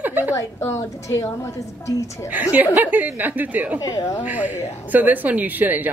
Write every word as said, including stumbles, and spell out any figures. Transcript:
They're like, uh, detail. I'm like, it's detail. Yeah, not detail. Yeah, I'm like, yeah. So this one you shouldn't jump.